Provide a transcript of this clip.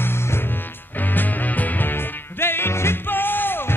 Dei tipo.